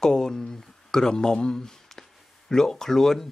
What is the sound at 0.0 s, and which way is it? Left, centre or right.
Speech, centre.